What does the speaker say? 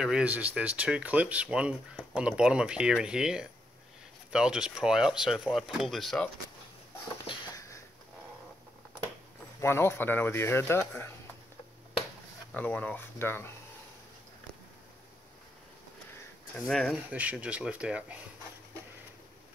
There is there's two clips, one on the bottom of here and here. They'll just pry up, so if I pull this up, one off, I don't know whether you heard that, another one off, done. And then this should just lift out.